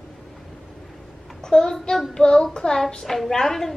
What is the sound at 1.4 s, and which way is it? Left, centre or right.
Child singing, left.